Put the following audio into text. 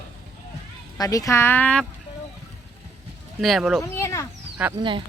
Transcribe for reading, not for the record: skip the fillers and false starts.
สวัสดีครับ เหนื่อยบ่ลูก น้องเย็นอ่ะ ครับเหนื่อย